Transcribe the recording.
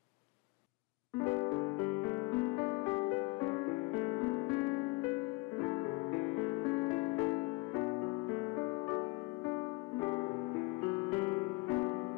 (no speech)